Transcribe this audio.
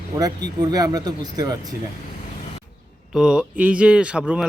ওরা কি করবে আমরা তো বুঝতে পারছি না। তো এই যে সাবরুম।